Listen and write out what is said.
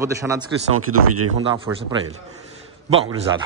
Vou deixar na descrição aqui do vídeo aí, vamos dar uma força pra ele. Bom, gurizada,